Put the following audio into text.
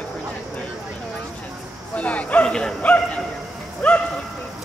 Let me get in.